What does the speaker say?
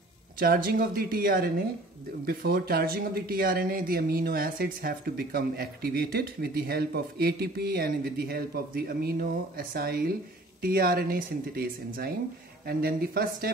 Charging of the tRNA. Before charging of the tRNA, the amino acids have to become activated with the help of ATP and with the help of the aminoacyl tRNA synthetase enzyme. And then the first step